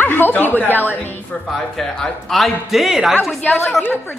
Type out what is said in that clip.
I hope you would yell at me. For 5K. I did. I would yell at you for